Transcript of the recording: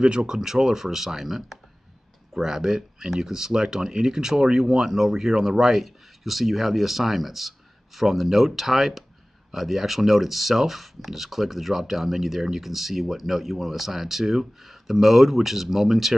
Individual controller for assignment. Grab it, and you can select on any controller you want, and over here on the right, you'll see you have the assignments from the note type, the actual note itself. Just click the drop-down menu there, and you can see what note you want to assign it to. The mode, which is momentary.